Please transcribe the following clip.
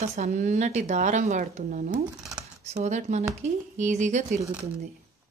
సన్నటి దారం వాడుతున్నాను, సో that మనకి ఈజీగా తిరుగుతుంది.